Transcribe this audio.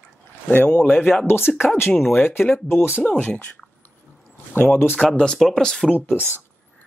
É um leve adocicadinho, não é que ele é doce não, gente. É um adocicado das próprias frutas.